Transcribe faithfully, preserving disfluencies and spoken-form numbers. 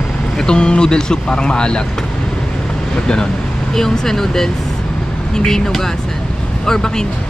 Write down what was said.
Itong noodle soup parang maalat. Ba't ganon? Yung sa noodles, hindi hinugasan. Or baka hindi.